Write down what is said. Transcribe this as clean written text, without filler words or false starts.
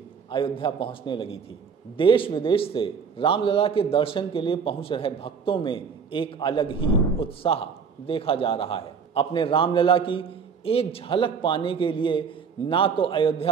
अयोध्या पहुंचने लगी थी। देश विदेश से रामलला के दर्शन के लिए पहुंच रहे भक्तों में एक अलग ही उत्साह देखा जा रहा है। अपने रामलला की एक झलक पाने के लिए ना तो अयोध्या।